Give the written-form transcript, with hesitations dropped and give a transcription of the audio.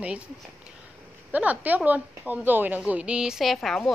Đấy, rất là tiếc luôn. Hôm rồi là gửi đi xe pháo mùa.